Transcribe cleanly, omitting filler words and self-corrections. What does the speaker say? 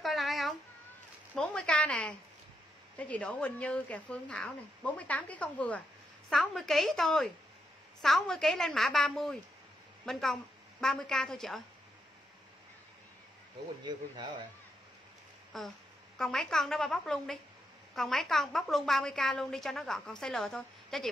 Coi like không? 40k nè. Cho chị Đỗ Quỳnh Như kìa, Phương Thảo nè, 48 kg không vừa. 60 kg thôi. 60 kg lên mã 30. Mình còn 30k thôi chị ơi. Đỗ Quỳnh Như, Phương Thảo rồi. Còn mấy con đó ba bóc luôn đi. Còn mấy con bóc luôn 30k luôn đi cho nó gọn, còn size L thôi. Cho chị.